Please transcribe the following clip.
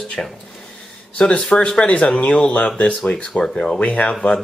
Channel. So this first spread is on new love this week, Scorpio. We have